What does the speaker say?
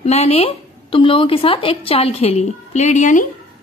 मैंने तुम लोगों के साथ एक चाल खेली। प्लेड यानी